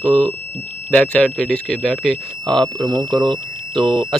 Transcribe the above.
को back side पे disc के बैठ के आप रिमूव करो। तो।